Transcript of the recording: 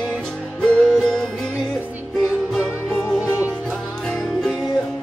But I'm here in my mood. I am here.